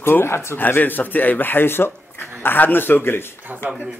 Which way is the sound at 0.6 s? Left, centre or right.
Left.